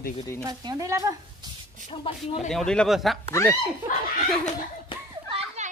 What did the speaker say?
गोदै गोदैनो। बाल्थिङाव दै लाबो। बाल्थिङाव दै लाबो सा जल्दि।